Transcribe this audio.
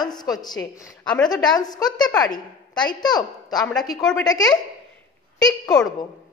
Dance করছে। আমরা তো ডান্স করতে পারি, তাই তো? তো আমরা কি করবো? এটাকে টিক করব।